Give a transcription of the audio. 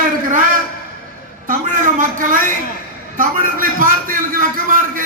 இருக்கிற தமிழக மக்களை, தமிழர்களை பார்த்து எனக்கு வெக்கமா இருக்கு.